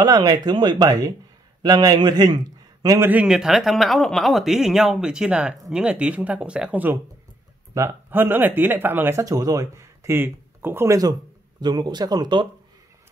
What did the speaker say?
Đó là ngày thứ 17 là ngày Nguyệt Hình. Ngày Nguyệt Hình thì tháng này tháng Mão, Mão và Tý hình nhau, vậy chi là những ngày Tý chúng ta cũng sẽ không dùng. Đó. Hơn nữa ngày Tý lại phạm vào ngày sát chủ rồi thì cũng không nên dùng, dùng nó cũng sẽ không được tốt.